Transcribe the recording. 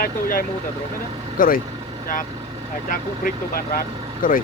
ตู้ยายมูแต่ตรงนี้นะ ก็เลย จากคูปริกตัวบานรัน ก็เลย